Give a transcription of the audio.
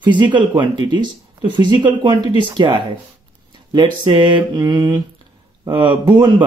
Physical quantities. तो physical quantities क्या है? Let's say Bhuvan.